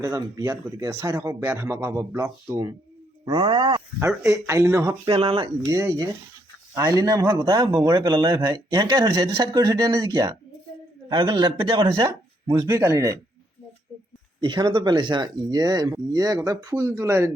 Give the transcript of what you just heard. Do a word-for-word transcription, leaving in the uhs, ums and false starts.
যাম বিয়াত, গতিকে চাই থাকক, বেয়া ধামাকা হ'ব ব্লগটো। আৰু এই আইলিনা মহা পেলালা, ইয়ে ইয়ে আইলিনা মহা গোটাই বগৰে পেলালে ভাই। এনেকৈ ধৰিছে, এইটো চাইড কৰি থৈ দিয়া নে কিয়া? আৰু লেটপেটীয়া কৰি থৈছা মুজবি কালিৰে। এইখনতো পেলাইছা, ইয়ে ইয়ে গোটেই ফুল তোলাই।